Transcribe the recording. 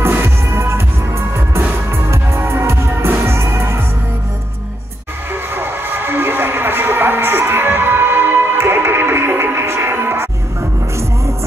Nie da się na niego patrzeć. Kiedyś by się.